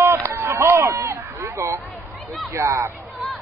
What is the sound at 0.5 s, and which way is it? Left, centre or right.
Speech, right.